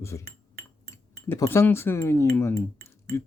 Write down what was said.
근데 법상스님은